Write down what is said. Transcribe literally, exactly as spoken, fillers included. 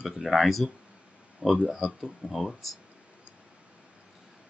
اللي أنا عايزه وابدا احطه اهوت.